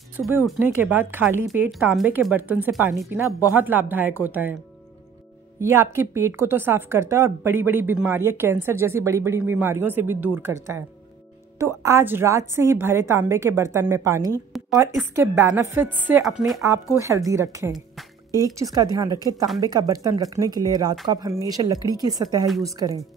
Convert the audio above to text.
सुबह उठने के बाद खाली पेट तांबे के बर्तन से पानी पीना बहुत लाभदायक होता है। ये आपके पेट को तो साफ करता है और बड़ी बड़ी बीमारियां, कैंसर जैसी बड़ी बड़ी बीमारियों से भी दूर करता है। तो आज रात से ही भरे तांबे के बर्तन में पानी और इसके बेनिफिट्स से अपने आप को हेल्दी रखें। एक चीज़ का ध्यान रखें, तांबे का बर्तन रखने के लिए रात को आप हमेशा लकड़ी की सतह यूज़ करें।